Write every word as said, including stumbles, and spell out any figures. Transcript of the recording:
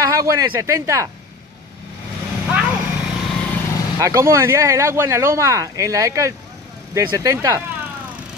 Agua en el setenta? ¿A cómo vendías el agua en la loma en la década del setenta?